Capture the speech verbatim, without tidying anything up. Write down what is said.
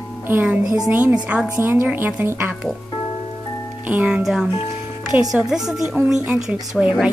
And his name is Alexander Anthony Apple. And, um, okay, so this is the only entranceway right